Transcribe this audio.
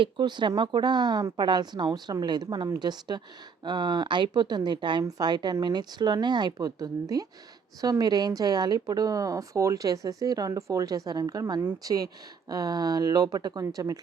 ఎక్కువ శ్రమ కూడా పడాల్సిన అవసరం లేదు. మనం జస్ట్ అయిపోతుంది టైం 5-10 మినిట్స్లోనే అయిపోతుంది. సో మీరు ఏం చేయాలి, ఇప్పుడు ఫోల్డ్ చేసేసి రెండు ఫోల్డ్ చేశారనుకో మంచి లోపల కొంచెం ఇట్లా.